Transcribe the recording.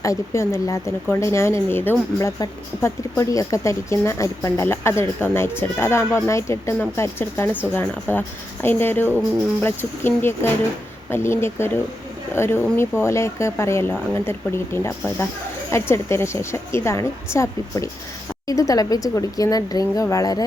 അരിപ്പയൊന്നും ഇല്ലാത്തതിനെ കൊണ്ട് ഞാൻ എന്ത് ചെയ്തു, നമ്മളെ പത്തിരിപ്പൊടിയൊക്കെ തരിക്കുന്ന അരിപ്പുണ്ടല്ലോ, അതെടുത്ത് ഒന്ന് അരിച്ചെടുത്തു. അതാകുമ്പോൾ ഒന്നായിട്ടിട്ട് നമുക്ക് അരിച്ചെടുക്കാനും സുഖമാണ്. അപ്പോൾ അതിന്റെ ഒരു നമ്മളെ ചുക്കിന്റെയൊക്കെ ഒരു മല്ലീന്റെയൊക്കെ ഒരു ഉമ്മി പോലെയൊക്കെ പറയുമല്ലോ, അങ്ങനത്തെ ഒരു പൊടി കിട്ടിയിട്ടുണ്ട്. അപ്പോൾ ഇതാ അരിച്ചെടുത്തതിന് ശേഷം ഇതാണ് ചാപ്പിപ്പൊടി. ഇത് തിളപ്പിച്ച് കുടിക്കുന്ന ഡ്രിങ്ക് വളരെ